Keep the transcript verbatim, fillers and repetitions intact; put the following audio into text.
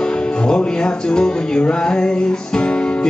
You only have to open your eyes.